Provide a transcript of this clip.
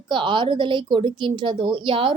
ஆறுதலை கொடுக்கின்றதோ, யார்.